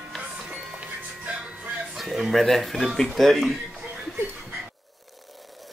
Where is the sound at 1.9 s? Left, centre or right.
Centre.